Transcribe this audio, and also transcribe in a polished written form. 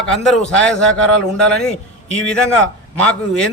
అందరూ సహాయ సహకారాలు ఉండాలని ఈ విధంగా మాకు.